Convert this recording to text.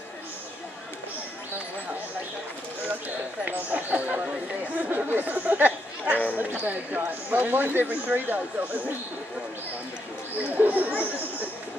Well, mine's every 3 days.